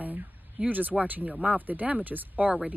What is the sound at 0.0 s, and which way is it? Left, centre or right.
A woman's voice, right.